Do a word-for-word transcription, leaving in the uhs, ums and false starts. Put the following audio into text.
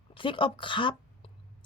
Six of Cups.